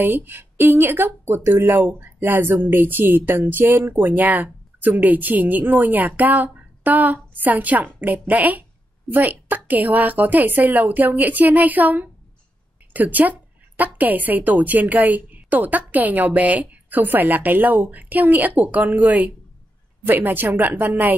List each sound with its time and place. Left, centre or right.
0.0 s a woman's voice: right